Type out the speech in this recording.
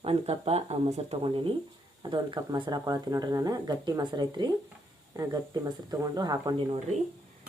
ಒಂದು ಕಪ್ಪ ಮೊಸರು ತೊಗೊಂಡೀನಿ. ಅದೊಂದು ಕಪ್ ಮೊಸರು ಹಾಕೊಳತ್ತೀನಿ ನೋಡ್ರಿ ನಾನು. ಗಟ್ಟಿ ಮೊಸರು ಐತ್ರಿ. ಗಟ್ಟಿ ಮೊಸರು ತೊಗೊಂಡು ಹಾಕೊಂಡು ನೋಡ್ರಿ.